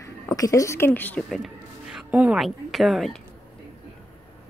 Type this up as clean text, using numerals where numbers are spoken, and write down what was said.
Okay, this is getting stupid. Oh my god.